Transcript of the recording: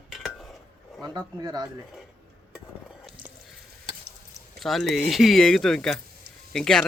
మంట వస్తుందిగా, రాదులే. చాలు, ఏగుతాం. ఇంకా ఇంకా.